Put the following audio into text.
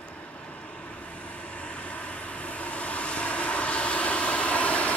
(no speech)